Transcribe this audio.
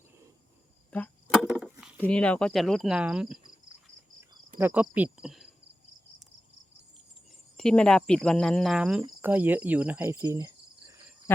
ทีนี้เราก็จะรดน้ำแล้วก็ปิด ที่แม่ดาปิดวันนั้นน้ำก็เยอะอยู่นะคะ FC เนี่ย